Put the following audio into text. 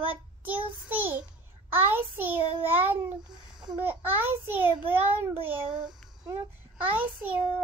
What do you see? I see a red, I see a brown bear. I see.